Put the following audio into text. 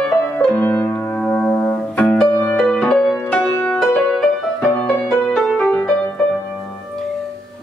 (no speech)